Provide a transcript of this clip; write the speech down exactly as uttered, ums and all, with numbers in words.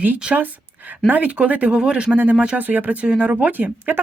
Твій час. Навіть коли ти говориш, мене нема часу, я працюю на роботі, я так.